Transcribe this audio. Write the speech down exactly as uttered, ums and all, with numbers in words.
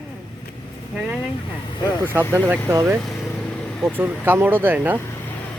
একটু সাবধানে থাকতে হবে, প্রচুর কামড়ও দেয় না।